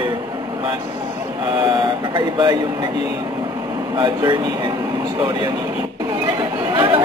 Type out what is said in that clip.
Mas kakaiba yung naging journey and yung storya ni